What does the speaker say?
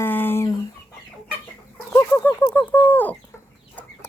Kuku.